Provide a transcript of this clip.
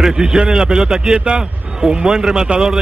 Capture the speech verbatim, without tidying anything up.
Precisión en la pelota quieta, un buen rematador de